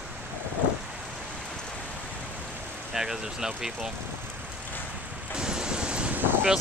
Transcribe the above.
Yeah, because there's no people. Feels